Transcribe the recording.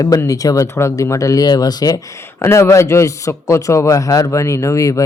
ભાઈબંધની છે ભાઈ, થોડાક દી માટે લઈ આવ્યા છે. અને ભાઈ, જોઈ શકો છો ભાઈ, હારભાઈની નવી ભાઈ.